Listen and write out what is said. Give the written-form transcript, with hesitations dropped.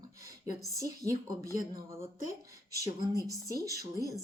І от всіх їх об'єднувало те, що вони всі йшли.